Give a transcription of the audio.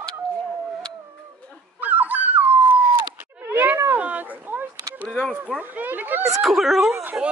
What is that, squirrel? Squirrel?